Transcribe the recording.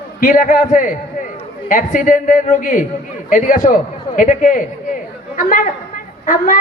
কি লেখা আছে? অ্যাক্সিডেন্টের রোগী। এদিকে আসো, এটা কে? আমার।